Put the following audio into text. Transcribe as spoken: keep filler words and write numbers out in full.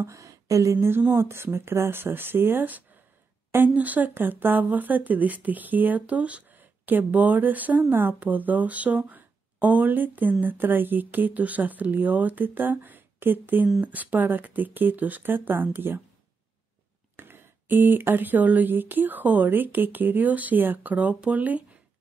ελληνισμό της Μικράς Ασίας, ένιωσα κατάβαθα τη δυστυχία τους και μπόρεσα να αποδώσω όλη την τραγική τους αθλιότητα και την σπαρακτική τους κατάντια. Οι αρχαιολογικοί χώροι και κυρίως η Ακρόπολη.